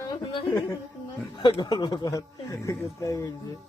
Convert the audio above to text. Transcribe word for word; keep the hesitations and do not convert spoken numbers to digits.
গল্প কর, কোথায় বলছে।